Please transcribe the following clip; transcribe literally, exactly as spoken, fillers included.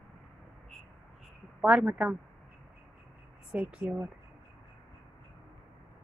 Пальмы там всякие вот.